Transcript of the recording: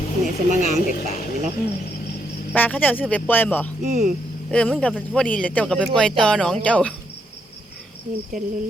นี่จะมางามเห็ดป่านี่เนาะ อืมปลาเขาเจ้าซื้อไปปล่อยบ่ อืม เออมันก็พอดีแหละเจ้าก็ไปปล่อยต่อหนองเจ้า เงินจันทร์.